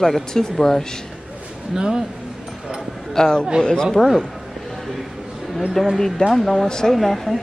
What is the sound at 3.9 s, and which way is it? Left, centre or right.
Speech, centre.